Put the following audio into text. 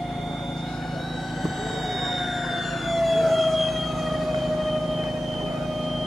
(no speech)